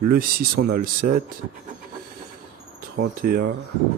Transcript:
Le 6, on a le 7. 31.